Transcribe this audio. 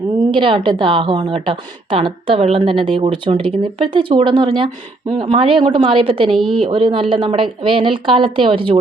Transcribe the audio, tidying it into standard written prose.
ഭയങ്കരമായിട്ട് ദാഹമാണ് കേട്ടോ. തണുത്ത വെള്ളം തന്നെ ദേ കുടിച്ചുകൊണ്ടിരിക്കുന്നത്. ഇപ്പോഴത്തെ ചൂടെന്ന് പറഞ്ഞാൽ മഴ അങ്ങോട്ട് മാറിയപ്പോഴത്തേന് ഈ ഒരു നല്ല നമ്മുടെ വേനൽക്കാലത്തെ ഒരു ചൂട്.